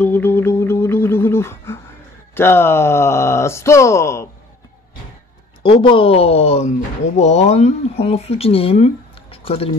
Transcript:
두구두구두구두구두구. 자, 스톱! 5번, 5번, 황수지님 축하드립니다.